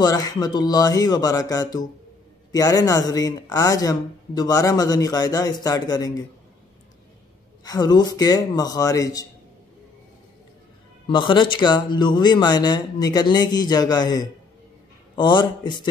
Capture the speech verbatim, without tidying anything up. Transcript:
वरहमतुल्लाहि वबरकातुहू। प्यारे नाज़रीन, आज हम दोबारा मदनी कायदा स्टार्ट करेंगे। हरूफ के मखारिज। मखरज का लुग़वी मायने निकलने की जगह है और।